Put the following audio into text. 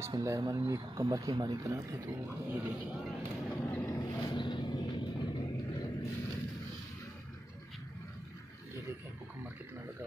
बिस्मिल्लाहिर्रहमानिर्रहीम। ये कुकम्बर की हमारी कनात है, तो ये देखिए, ये देखें कुकम्बर कितना लगा।